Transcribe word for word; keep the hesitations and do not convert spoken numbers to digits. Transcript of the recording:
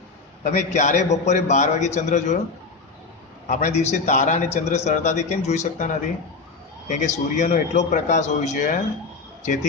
તમે ક્યારે બપોરે બાર વાગે ચંદ્ર જોયો? આપણે દિવસે તારા અને ચંદ્ર સરળતાથી કેમ જોઈ શકતા નથી? કેમ કે સૂર્યનો એટલો પ્રકાશ હોય છે જેથી.